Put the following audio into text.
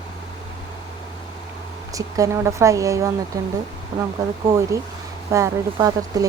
Chicken ഇവിടെ fry ആയി വന്നിട്ടുണ്ട്. അപ്പോൾ നമുക്കത് കോരി വേറൊരു പാത്രത്തിലേക്ക്.